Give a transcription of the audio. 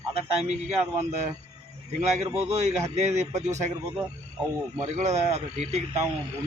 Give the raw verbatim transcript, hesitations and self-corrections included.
ಅದ ಟೈಮಿಗೆ ಅದು ಒಂದು ತಿಂಗಳಾಗಿರ್ಬೋದು, ಈಗ ಹದಿನೈದು ಇಪ್ಪತ್ತು ದಿವಸ ಆಗಿರ್ಬೋದು, ಅವು ಮರಿಗಳು ಅದು ಡೇಟಿಗೆ ತಾವು ಭೂಮಿ.